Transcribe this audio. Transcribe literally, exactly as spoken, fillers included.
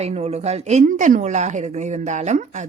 நூல்கள் எந்த நூலாக இருந்தாலும்.